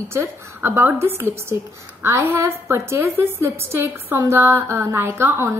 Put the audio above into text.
Feature about this lipstick. I have purchased this lipstick from the Nykaa.